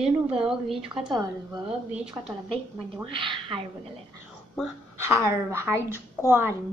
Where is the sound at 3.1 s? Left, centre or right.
Right.